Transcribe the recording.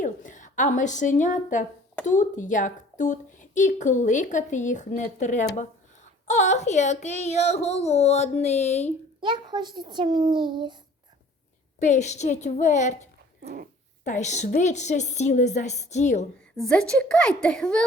А мишенята тут як тут, і кликати їх не треба. Ах, який я голодний. Як хочеться мені їсти. Пищить верть. Та й швидше сіли за стіл. Зачекайте.